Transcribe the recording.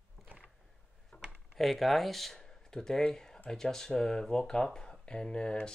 Hey guys, today I just woke up and